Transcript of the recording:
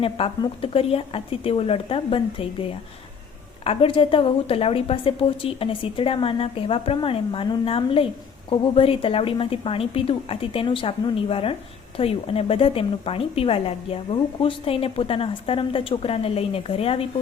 પાપમુક્ત કર્યા. આથી તેઓ લડતા બંધ થઈ ગયા. આગળ જતાં વહુ તલાવડી પાસે પહોંચી અને શીતળા માના કહેવા પ્રમાણે માનું નામ લઈ ખોબો ભરી તલાવડીમાંથી પાણી પીધું. આથી તેનું શાપનું નિવારણ થયું અને બધા તેમનું પાણી પીવા લાગ્યા. વહુ ખુશ થઈને પોતાના હસતા રમતા છોકરાને લઈને ઘરે આવી.